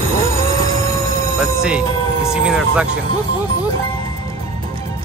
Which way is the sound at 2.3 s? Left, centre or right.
Centre.